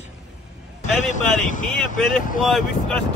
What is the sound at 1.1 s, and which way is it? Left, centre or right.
Speech, left.